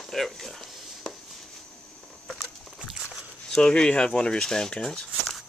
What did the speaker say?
There we go. So here you have one of your Spamcans.